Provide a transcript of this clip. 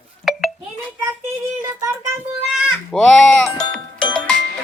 Ini tadi di terganggu lah. Wah.